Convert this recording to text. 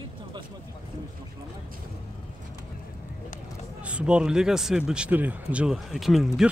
Subaru Legacy B4, жылы 2001.